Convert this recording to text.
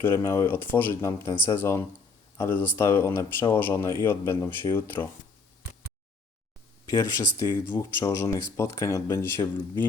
Które miały otworzyć nam ten sezon, ale zostały one przełożone i odbędą się jutro. Pierwsze z tych dwóch przełożonych spotkań odbędzie się w Lublinie.